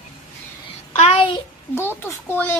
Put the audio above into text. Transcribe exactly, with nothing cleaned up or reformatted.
I go to school.